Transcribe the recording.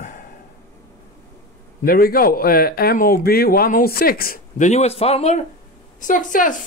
There we go, MOB 106, the newest firmware, successful.